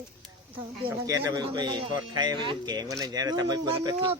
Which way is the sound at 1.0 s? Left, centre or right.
Centre.